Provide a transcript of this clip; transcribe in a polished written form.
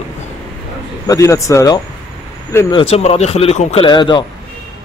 مدينة سلا. اللي مهتم غادي نخلي لكم كالعادة.